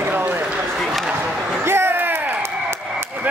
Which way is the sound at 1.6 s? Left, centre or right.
Right.